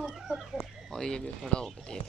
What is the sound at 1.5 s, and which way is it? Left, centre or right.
Speech, left.